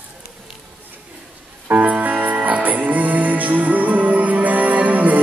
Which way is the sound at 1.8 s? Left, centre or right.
Right.